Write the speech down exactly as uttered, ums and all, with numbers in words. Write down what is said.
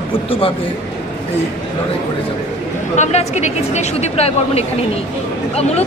প্রবুদ্ধভাবে এই লড়াই করে যাব। আমরা আজকে দেখেছি যে সুদীপ রায় বর্মন এখানে নেই, মূলত।